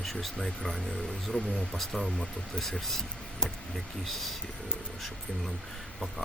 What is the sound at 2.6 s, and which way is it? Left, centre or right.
Speech, centre.